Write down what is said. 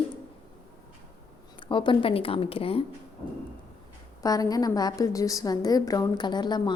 Open பண்ணி காமிக்கிறேன் பாருங்கள். நம்ம ஆப்பிள் ஜூஸ் வந்து ப்ரௌன் கலரில்.